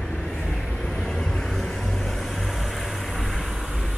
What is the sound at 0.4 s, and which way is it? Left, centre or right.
Vehicle, centre.